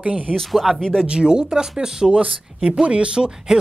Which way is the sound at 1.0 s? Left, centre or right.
Right.